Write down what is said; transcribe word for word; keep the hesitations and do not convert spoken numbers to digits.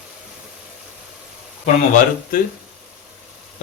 இப்போ நம்ம வறுத்து.